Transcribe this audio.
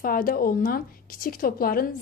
İstifadə olunan kiçik topların.